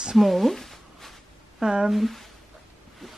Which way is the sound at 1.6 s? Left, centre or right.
Centre.